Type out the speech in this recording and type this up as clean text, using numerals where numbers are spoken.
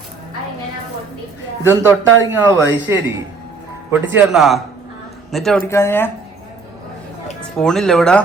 ഇതൊന്നും തൊട്ടാ ശരി പൊട്ടിച്ചു തരണാ? എന്നിട്ടാ പൊടിക്കാൻ? സ്പൂണില്ല ഇവിടെ.